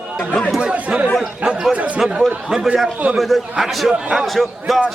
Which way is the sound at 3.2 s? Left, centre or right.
Centre.